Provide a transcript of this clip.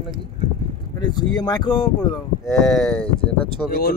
নাকি? আরে ইয়ে মাইক্রো করে দাও। এই যে এটা ছবি।